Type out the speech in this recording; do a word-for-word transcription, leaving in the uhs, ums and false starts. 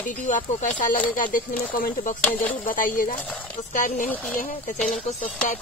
Video आपको कैसा लगेगा देखने में कमेंट बॉक्स में जरूर बताइएगा। सब्सक्राइब नहीं किए हैं तो चैनल को सब्सक्राइब।